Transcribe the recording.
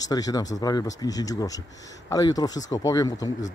4700, prawie bez 50 groszy. Ale jutro wszystko opowiem, bo to jest.